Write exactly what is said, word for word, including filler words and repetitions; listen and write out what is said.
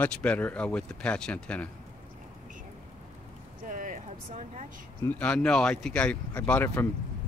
Much better uh, with the patch antenna. Yeah, for sure. The Hubsan patch? N- uh, no, I think I, I bought it from.